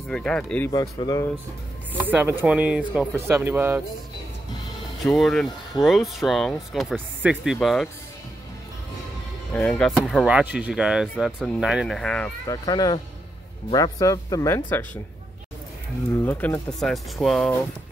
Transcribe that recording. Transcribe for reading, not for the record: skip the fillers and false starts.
They got 80 bucks for those. 720s going for 70 bucks. Jordan Pro Strongs going for 60 bucks. And got some Huaraches, you guys. That's a 9.5. That kind of wraps up the men's section. Looking at the size 12.